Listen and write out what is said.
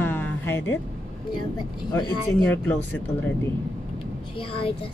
Hide it? No, but Or it's in your closet already? She hides it.